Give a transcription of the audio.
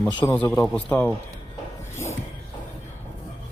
Машину забрав, поставив.